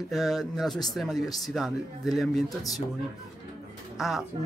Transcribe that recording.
Nella sua estrema diversità delle ambientazioni ha